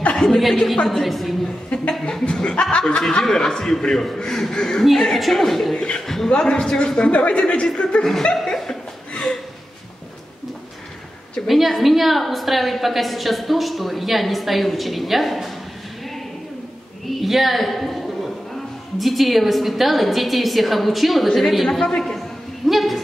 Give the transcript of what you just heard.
Но я не Единая Россия. То есть Единая Россия врет. Нет, почему это? Ну ладно, что уж там, давайте на чистоту. Меня устраивает пока сейчас то, что я не стою в очередях. Я детей воспитала, детей всех обучила в это время. Живете на фабрике? Нет.